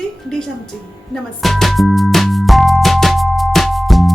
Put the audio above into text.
Dish आमची. नमस्कार.